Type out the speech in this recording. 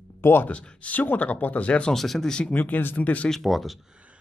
Portas. Se eu contar com a porta zero, são 65.536 portas.